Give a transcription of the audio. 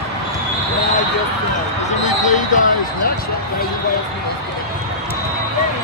Yeah, I guess tonight. Isn't we play you guys next, right? Yeah, you guys.